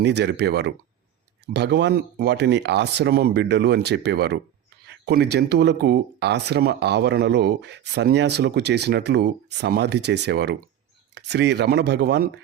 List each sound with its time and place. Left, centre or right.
0.0 s speech: right